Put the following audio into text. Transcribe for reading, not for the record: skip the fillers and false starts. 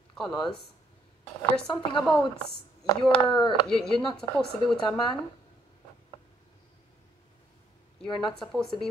Colors. There's something about you're not supposed to be with a man. You're not supposed to be.